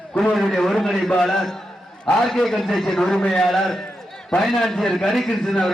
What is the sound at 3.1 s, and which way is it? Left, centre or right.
Speech, left.